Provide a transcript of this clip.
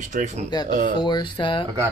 Straight from got the forest top. I got.